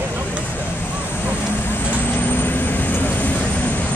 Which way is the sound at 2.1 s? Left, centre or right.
Left.